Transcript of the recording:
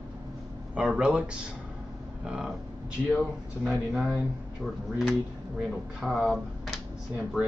Our relics, Gio to 99, Jordan Reed, Randall Cobb, Sam